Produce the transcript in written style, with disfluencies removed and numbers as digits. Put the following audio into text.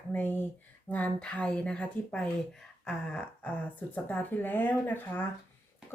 ในงานไทยนะคะที่ไป สุดสัปดาห์ที่แล้วนะคะ